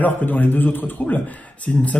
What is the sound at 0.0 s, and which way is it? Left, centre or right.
A man's voice, left.